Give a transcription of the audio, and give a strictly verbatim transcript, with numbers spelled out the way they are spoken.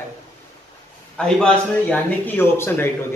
आई बात में, यानी कि ये ऑप्शन राइट हो गया।